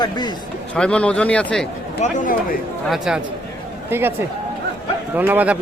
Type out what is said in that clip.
6 মণ ওজনই আছে। আচ্ছা আচ্ছা, ঠিক আছে, ধন্যবাদ।